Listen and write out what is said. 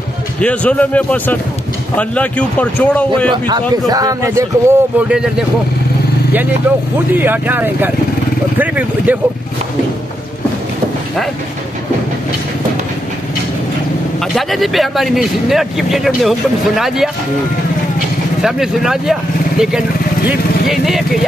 ये जुल्म है, बस अल्लाह के ऊपर छोड़ा हुआ है। अभी तो आपके सामने देखो वो बुलडोजर देखो, यानी लोग खुद ही हटा रहे हैं घर, और फिर भी देखो है अदालत भी हमारी नहीं सुनने। चीफ जस्टिस ने हुक्म सुना दिया, सबने सुना दिया, लेकिन ये नहीं है कि।